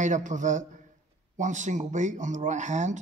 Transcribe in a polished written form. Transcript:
Made up of one single beat on the right hand.